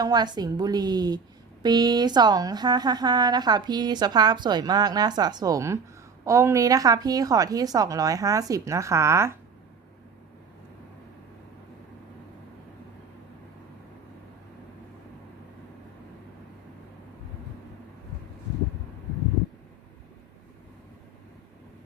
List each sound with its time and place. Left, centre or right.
0.0 s a woman's voice: centre